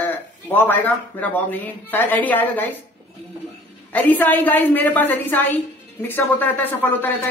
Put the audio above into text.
Bob आएगा, मेरा Bob नहीं है शायद, एडी आएगा गाइस। एलिसा आई गाइस, मेरे पास एलिसा आई। मिक्सअप होता रहता है, सफल होता रहता है।